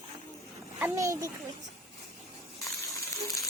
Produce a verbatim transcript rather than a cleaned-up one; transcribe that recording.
আমি এদিকে।